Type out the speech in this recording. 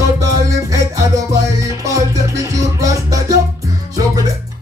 Out all him head, I don't buy ball, take me shoot Rasta jump. Show me the.